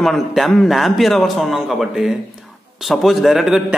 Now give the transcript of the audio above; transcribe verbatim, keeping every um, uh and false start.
మనం ten ampere hours ఉన్నాం కాబట్టి సపోజ్ డైరెక్ట్గా.